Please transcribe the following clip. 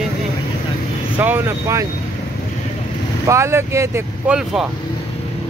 جی، 100 نا 5۔ پالک ہے تے کلفا۔